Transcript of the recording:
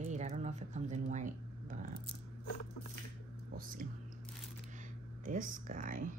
I don't know if it comes in white, but we'll see. This guy.